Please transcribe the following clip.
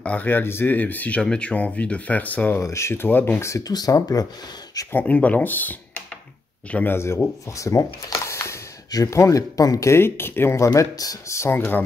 À réaliser et si jamais tu as envie de faire ça chez toi. Donc c'est tout simple. Je prends une balance, je la mets à zéro forcément. Je vais prendre les pancakes et on va mettre 100 grammes.